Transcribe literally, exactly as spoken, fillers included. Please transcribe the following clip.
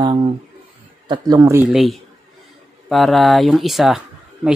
Ng tatlong relay para yung isa may